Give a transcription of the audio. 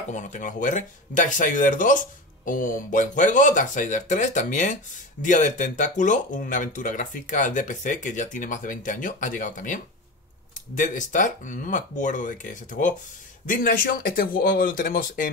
Como no tengo las VR. Darksiders 2, un buen juego. Darksiders 3 también. Día del Tentáculo, una aventura gráfica de PC que ya tiene más de 20 años, ha llegado también. Dead Star, no me acuerdo de qué es este juego. Deep Nation, este juego lo tenemos en